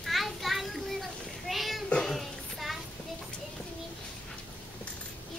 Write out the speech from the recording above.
I got a little cranberry sauce mixed into me.